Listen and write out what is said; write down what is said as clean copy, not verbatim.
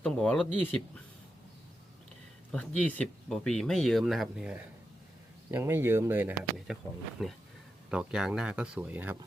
ต้องบอกว่ารถ20กว่าปีไม่เยิ้มนะครับเนี่ย ยังไม่เยิ้มเลยนะครับเนี่ยเจ้าของเนี่ย ดอกยางหน้าก็สวยนะครับ